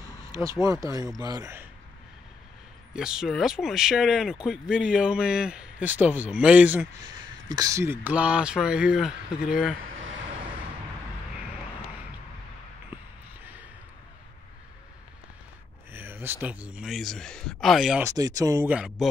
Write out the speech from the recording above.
That's one thing about it. Yes, sir. I just want to share that in a quick video, man. This stuff is amazing. You can see the gloss right here. Look at there. Yeah, this stuff is amazing. All right, y'all stay tuned. We got a buff.